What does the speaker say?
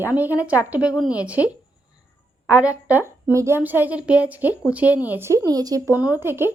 আমি এখানে 4টে বেগুন নিয়েছি আর একটা মিডিয়াম সাইজের পেঁয়াজকে কুচিয়ে নিয়েছি। নিয়েছি 15 থেকে